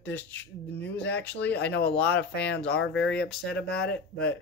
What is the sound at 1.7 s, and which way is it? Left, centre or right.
Speech, left.